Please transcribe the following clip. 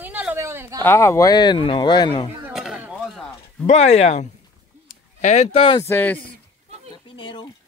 Y no lo veo delgado. Ah, bueno, bueno. Vaya. Entonces.